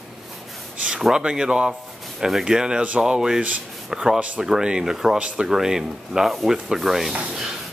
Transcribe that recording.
Scrubbing it off, and again, as always, across the grain, across the grain, not with the grain.